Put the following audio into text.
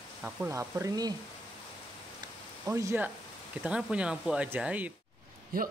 Aku lapar ini. Oh iya, kita kan punya lampu ajaib. Yuk,